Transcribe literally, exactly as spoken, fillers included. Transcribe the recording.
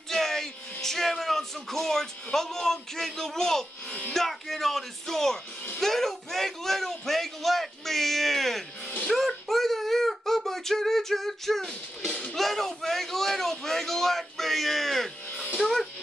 Day, jamming on some chords, along came the wolf, knocking on his door. Little pig, little pig, let me in. Not by the hair of my chinny chin chin. Little pig, little pig, let me in. Not